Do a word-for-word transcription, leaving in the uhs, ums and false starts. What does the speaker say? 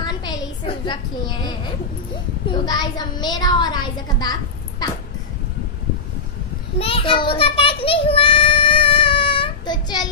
पहले ही से रख लिए हैं। तो गाइस अब मेरा और आइजा का बैग पैक। मैं तो आपका पैक नहीं हुआ। तो चलिए।